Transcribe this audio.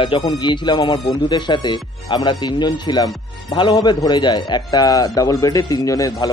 যখন গিয়েছিলাম আমার বন্ধুদের সাথে, আমরা তিনজন ছিলাম, ভালোভাবে ধরে যায় একটা ডাবল বেডে তিনজনের ভালো।